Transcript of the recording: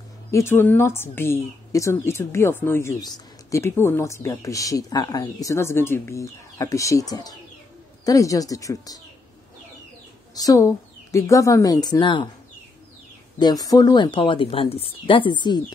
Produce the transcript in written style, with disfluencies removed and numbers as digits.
It will not be, it will be of no use. The people will not be appreciated. It is not going to be appreciated. That is just the truth. So the government now, then follow empower the bandits. That is it.